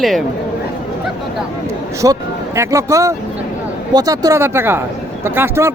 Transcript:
1,75,000 টাকা। তো কাস্টমার।